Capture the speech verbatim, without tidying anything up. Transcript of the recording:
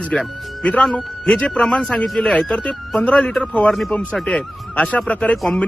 Gram. मित्रांनो, हे जे प्रमाण सांगितलेले आहे तर ते पंधरा लिटर फवारणी पंपसाठी आहे. अशा प्रकारे कॉम्बिनेशन.